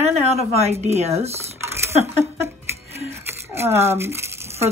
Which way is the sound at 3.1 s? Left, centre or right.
Centre.